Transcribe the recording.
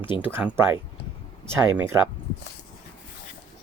จริงทุกครั้งไป ใช่ไหมครับ